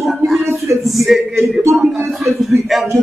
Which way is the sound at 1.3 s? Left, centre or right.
Right.